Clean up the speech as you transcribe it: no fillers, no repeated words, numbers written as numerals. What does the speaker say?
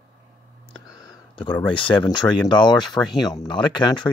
They're going to raise $7 trillion for him, not a country,